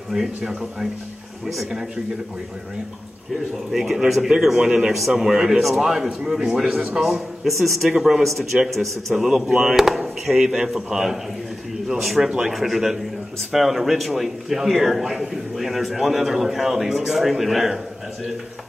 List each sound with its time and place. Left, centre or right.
0.5 s a man's voice: centre
1.4 s a man's voice: centre
3.7 s a man's voice: centre
6.7 s a man's voice: right
7.0 s a man's voice: centre